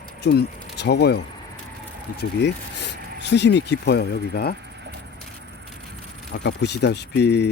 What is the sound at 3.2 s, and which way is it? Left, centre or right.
Speech, left.